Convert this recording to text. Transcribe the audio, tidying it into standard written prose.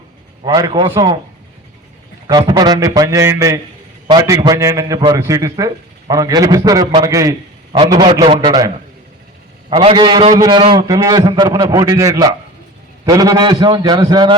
వారి కోసం కష్టపడండి, పనిచేయండి, పార్టీకి పనిచేయండి అని చెప్పి వారికి సీట్ ఇస్తే మనం గెలిపిస్తే రేపు మనకి అందుబాటులో ఉంటాడు ఆయన. అలాగే ఈరోజు నేను తెలుగుదేశం తరఫున పోటీ చేయట్లా, తెలుగుదేశం, జనసేన.